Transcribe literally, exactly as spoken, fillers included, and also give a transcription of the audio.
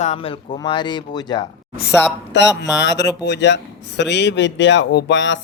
Kumari പൂജ, സപ്ത മാതൃപൂജ, Srividya ഉപാസന.